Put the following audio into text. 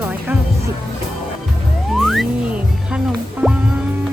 190นี่ขนมปัง